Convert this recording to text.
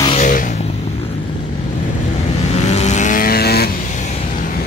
(no speech)